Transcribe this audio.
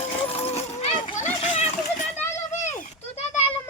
એ બોલા મને આ તું તો દાલો. તું તો દાલો.